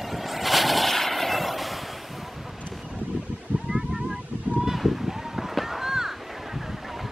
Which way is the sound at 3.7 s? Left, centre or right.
Right.